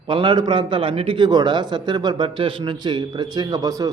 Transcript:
పల్నాడు ప్రాంతాలన్నిటికీ కూడా Sattenapalli bus station నుంచి ప్రత్యేకంగా బస్సు.